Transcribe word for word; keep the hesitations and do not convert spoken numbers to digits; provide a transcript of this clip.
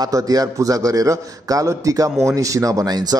हात हतियार पूजा गरेर कालो टीका मोहनी सिन्ह बनाइन्छ।